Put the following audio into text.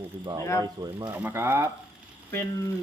พี่บ่าวไว้สวยมาก ขอบคุณครับ เป็น